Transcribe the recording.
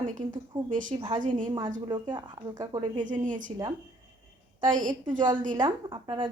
আমি কিন্তু খুব বেশি ভাজিনি, মাছগুলোকে হালকা করে ভেজে নিয়েছিলাম, তাই একটু জল দিলাম। আপনারা